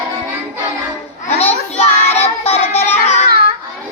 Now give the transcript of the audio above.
अनुस्वार परतरः.